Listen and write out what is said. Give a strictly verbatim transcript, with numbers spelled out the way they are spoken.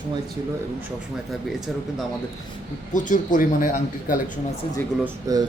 সময় ছিল এবং সবসময় থাকবে। এছাড়াও কিন্তু আমাদের প্রচুর পরিমাণে আংটির কালেকশন আছে, যেগুলো।